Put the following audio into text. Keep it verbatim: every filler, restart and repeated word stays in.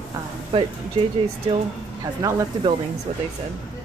Uh, but J J still has not left the building, is what they said.